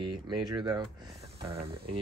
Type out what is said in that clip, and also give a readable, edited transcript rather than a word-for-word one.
Major though. And